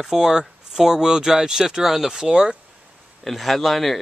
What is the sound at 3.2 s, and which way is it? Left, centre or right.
Speech, centre.